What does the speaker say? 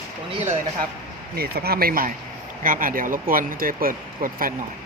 ตัวนี้เลยนะครับ นี่สภาพใหม่ๆนะครับอ่ะเดี๋ยวรบกวนเจเปิดแฟลชหน่อย